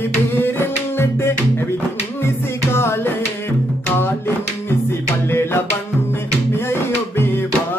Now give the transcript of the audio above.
බේරෙන්නට ඇවිදින් නිසි කාලේ කාලෙන් නිසි ඵල ලබන්න මෙයයි ඔබේ.